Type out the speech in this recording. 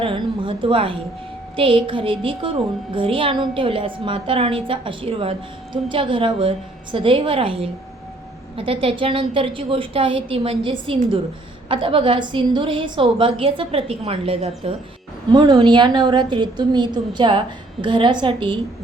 महत्त्व आहे. ते खरेदी करून घरी आणून ठेवल्यास माता राणीचा आशीर्वाद तुमच्या घरावर सदैव राहील. आता त्याच्यानंतरची गोष्ट आहे ती म्हणजे सिंदूर. आता बघा, सिंदूर हे सौभाग्याचं प्रतीक मानलं जातं, म्हणून या नवरात्रीत तुम्ही तुमच्या घरासाठी.